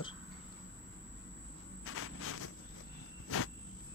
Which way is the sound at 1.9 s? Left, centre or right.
Left.